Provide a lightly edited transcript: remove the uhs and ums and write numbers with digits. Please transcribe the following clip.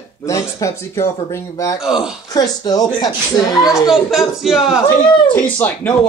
Thanks, PepsiCo, for bringing back Crystal Pepsi. Crystal Pepsi! Tastes like no